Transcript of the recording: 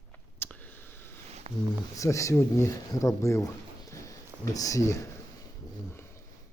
Це сьогодні робив оці.